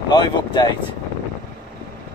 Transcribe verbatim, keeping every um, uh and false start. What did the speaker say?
Live update.